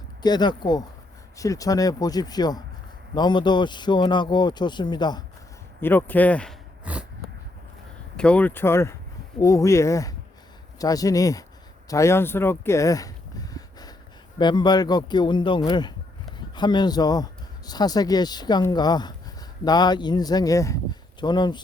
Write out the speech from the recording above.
깨닫고 실천해 보십시오. 너무도 시원하고 좋습니다. 이렇게 겨울철 오후에 자신이 자연스럽게 맨발 걷기 운동을 하면서 사색의 시간과 나 인생의 존엄.